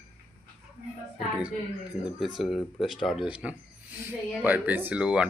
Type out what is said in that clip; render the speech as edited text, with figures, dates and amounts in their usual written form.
కింది పీసులు ఇప్పుడే స్టార్ట్ చేసిన. పై పీసులు.